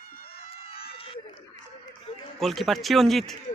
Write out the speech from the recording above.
Goalkeeper Chiranjit.